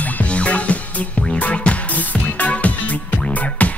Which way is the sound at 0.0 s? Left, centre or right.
Left.